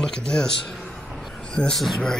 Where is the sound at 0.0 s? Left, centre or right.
Centre.